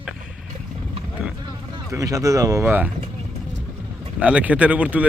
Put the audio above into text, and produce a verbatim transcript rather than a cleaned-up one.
তুমি সাথে যাও বাবা, নাহলে ক্ষেতের উপর তুলে।